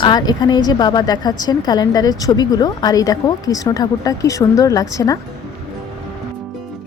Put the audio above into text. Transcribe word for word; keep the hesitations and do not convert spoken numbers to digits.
আর এখানে এই যে বাবা দেখাচ্ছেন ক্যালেন্ডারের ছবিগুলো। আর এই দেখো কৃষ্ণ ঠাকুরটা কি সুন্দর লাগছে না?